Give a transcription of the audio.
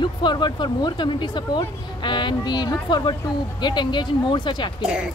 Look forward for more community support and we look forward to get engaged in more such activities.